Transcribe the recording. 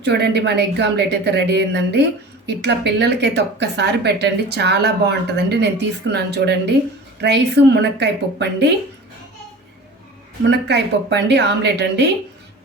చూడండి, మన egg omelette అయితే రెడీ అయిందండి. ఇట్లా పిల్లలకైతే ఒక్కసారి పెట్టండి, చాలా బాగుంటుందండి. నేను తీసుకున్నాను చూడండి. రైసు మునక్కాయ పప్పు అండి, మునక్కాయ పప్పు అండి, ఆమ్లెట్ అండి.